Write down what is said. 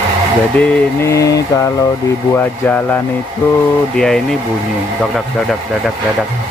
Jadi ini kalau dibuat jalan itu dia ini bunyi dak dak dadak dadak dadak.